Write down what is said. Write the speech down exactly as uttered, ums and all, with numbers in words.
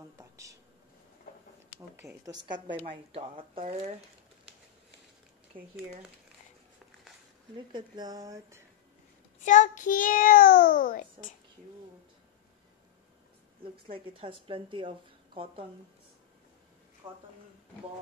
Don't touch. Okay, it was cut by my daughter. Okay, here. Look at that. So cute. So cute. Looks like it has plenty of cotton, cotton ball.